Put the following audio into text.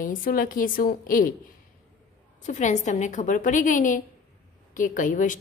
અહીં શું લખીશું? એ. શું ફ્રેન્ડ્સ, તમને ખબર પડી ગઈ ને કે કઈ વસ્તુ?